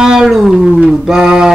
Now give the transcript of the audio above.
Salud. Bye.